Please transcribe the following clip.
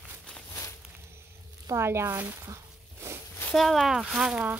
Полянка. Целая гора.